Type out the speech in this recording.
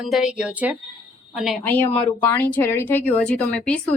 બંધાઈ ગયો છે અને અહીંયા મારું પાણી છે રેડી થઈ ગયું. હજી તો મેં પીસું.